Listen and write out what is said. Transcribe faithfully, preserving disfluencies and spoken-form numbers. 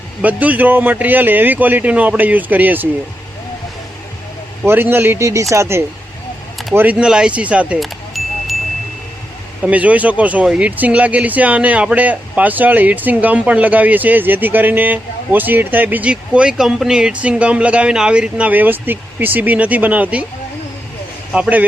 બધું જ row material heavy ક્વોલિટીનું આપણે યુઝ કરીએ છીએ, ઓરિજિનલ ઈટીડી સાથે, ઓરિજિનલ આઈસી સાથે. તમે જોઈ શકો છો, હીટસિંક લાગેલી છે અને આપણે પાછળ હીટસિંક ગમ પણ લગાવીએ છીએ, જેથી કરીને ઓછી હીટ થાય. બીજી કોઈ કંપની હીટસિંક ગમ લગાવીને આવી રીતના વ્યવસ્થિત પીસીબી નથી બનાવતી. આપણે.